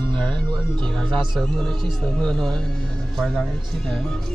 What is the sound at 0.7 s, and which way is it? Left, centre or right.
Speech, centre.